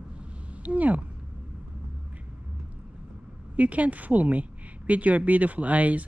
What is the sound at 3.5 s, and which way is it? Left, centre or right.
A woman's voice, right.